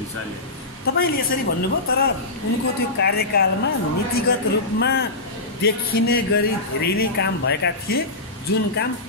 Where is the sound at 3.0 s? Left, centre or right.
Left.